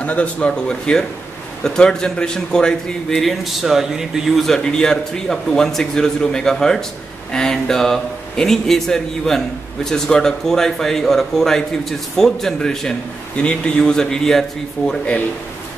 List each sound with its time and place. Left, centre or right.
0.0 s speech: centre
4.5 s speech: centre